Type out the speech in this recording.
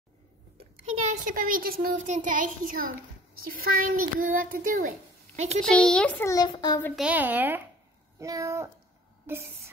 Hey guys, Slippery just moved into Icy's home. She finally grew up to do it. Right, Slippery? She used to live over there. No, this is